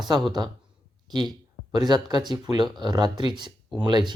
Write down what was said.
असा होता की परिजातकाची फुलं रात्रीच उमलायची.